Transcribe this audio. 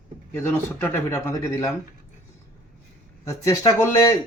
এজন্য ছোট্ট একটা ভিডিও আপনাদেরকে দিলাম। চেষ্টা করলে।